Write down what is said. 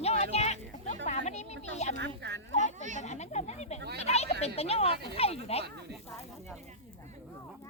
ยอเนี่ยตึกป่ามันนี่ไม่มีอัน เป็นอันนั้นไม่ได้เป็นไม่ได้ก็เป็นแต่ยอไข่อยู่ได้